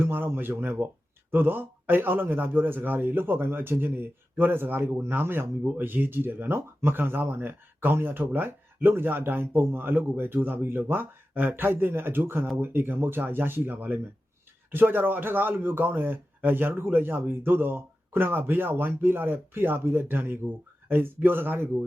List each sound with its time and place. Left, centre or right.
0.0 s a man's voice: right